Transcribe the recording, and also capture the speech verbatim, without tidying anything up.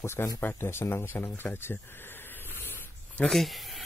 Fokuskan pada senang-senang saja. Oke.